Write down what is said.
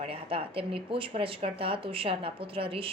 મળ્યા હતા. તેમની પૂછપરછ કરતા તુષારના પુત્ર રિષિ.